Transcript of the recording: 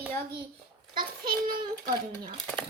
여기 딱 3명 있거든요.